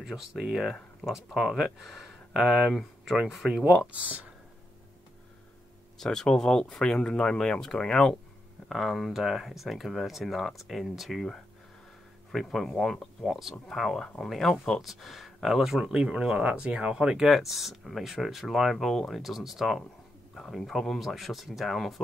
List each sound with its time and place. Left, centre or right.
0.1 s speech: centre
3.6 s speech: right
5.9 s speech: centre
8.6 s speech: centre
12.5 s speech: centre
15.8 s speech: right
17.3 s speech: centre